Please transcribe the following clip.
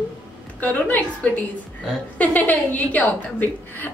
करो ना एक्सपर्टीज। ये क्या होता है भाई?